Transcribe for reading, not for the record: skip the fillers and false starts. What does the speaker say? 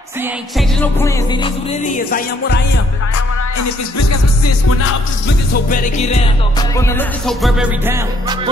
See, I ain't changing no plans, it is what it is, I am what I am. And if this bitch got some sense, when I up this bitch, this hoe better get down. Gonna let this hoe Burberry down.